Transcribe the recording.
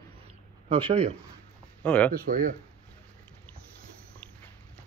I'll show you. Oh yeah. This way, yeah.